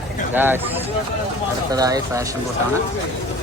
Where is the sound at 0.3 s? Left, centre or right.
Centre.